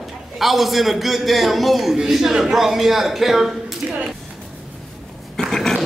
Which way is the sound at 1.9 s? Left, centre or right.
Centre.